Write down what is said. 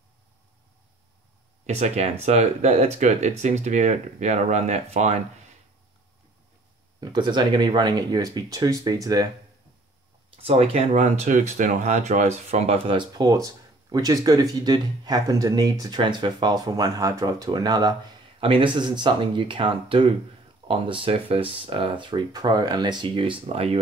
Yes, I can. So that's good. It seems to be able to run that fine, because it's only going to be running at USB 2 speeds there. So I can run two external hard drives from both of those ports, which is good if you did happen to need to transfer files from one hard drive to another. I mean, this isn't something you can't do on the Surface 3 Pro unless you use a